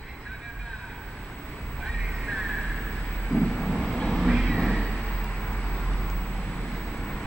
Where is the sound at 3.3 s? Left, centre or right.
Centre.